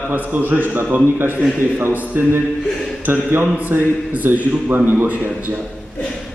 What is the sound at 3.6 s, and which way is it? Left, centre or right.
A man's voice, right.